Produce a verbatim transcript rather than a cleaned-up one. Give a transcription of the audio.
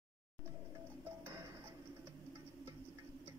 (no speech)